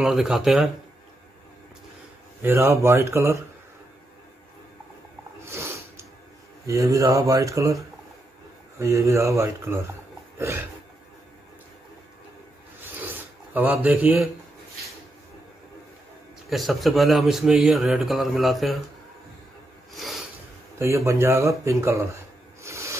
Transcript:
Colour दिखाते हैं। ये रहा वाइट कलर, ये भी रहा वाइट कलर, ये भी रहा वाइट कलर। अब आप देखिए कि सबसे पहले हम इसमें ये रेड कलर मिलाते हैं तो ये बन जाएगा पिंक कलर।